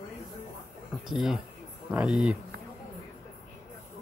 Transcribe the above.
Aqui, aí.